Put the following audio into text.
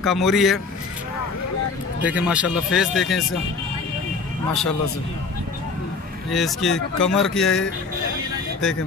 कामोरी है। देखें माशाल्लाह, फेस देखें इसका माशाल्लाह से। ये इसकी कमर की है, देखें।